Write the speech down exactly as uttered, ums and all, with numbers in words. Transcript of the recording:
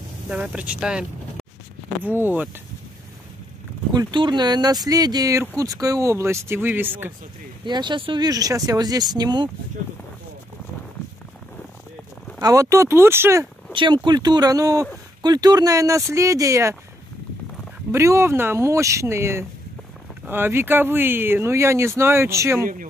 Давай прочитаем. Вот. Культурное наследие Иркутской области. Вывеска. Я сейчас увижу, сейчас я вот здесь сниму. А вот тот лучше, чем культура. Ну, культурное наследие. Бревна мощные, вековые. Ну, я не знаю, чем.